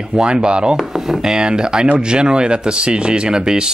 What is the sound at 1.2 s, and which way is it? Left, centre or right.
Speech, centre.